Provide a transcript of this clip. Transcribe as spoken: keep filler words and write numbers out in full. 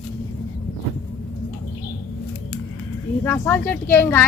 ఈ రసాల చెట్టుకి ఏం.